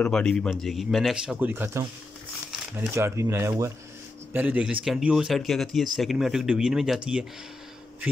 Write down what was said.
Body भी बन जाएगी। मैं नेक्स्ट आपको दिखाता हूँ, मैंने चार्ट भी बनाया हुआ है, पहले देख लें। सेकेंडरी ओसाइट क्या कहती है, second meiotic division में जाती है। फिर।